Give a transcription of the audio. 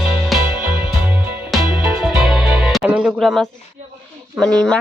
আমি হলো গুড়া মাছ মানে।